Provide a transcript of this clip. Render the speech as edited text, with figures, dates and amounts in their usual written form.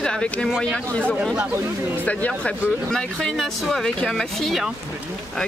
Avec les moyens qu'ils auront, c'est-à-dire très peu. On a créé une asso avec ma fille, hein,